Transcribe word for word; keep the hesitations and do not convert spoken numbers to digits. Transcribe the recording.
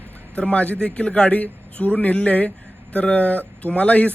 तर माझी देखील गाडी चोरून नेलेली आहे. तर अ, तुम्हाला ही.